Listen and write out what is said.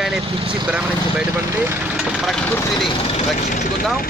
అనే పిచ్చి భ్రమ నుంచి బయటపడండి. ప్రకృతిని రక్షించుకుందాం.